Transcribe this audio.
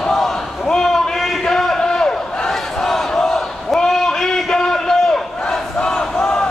Oury Jalloh! Oury Jalloh!